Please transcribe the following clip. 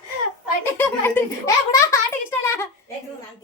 ಏ ಬಿಡ, ಆಂಟಿಗೆ ಇಷ್ಟ ಇಲ್ಲ.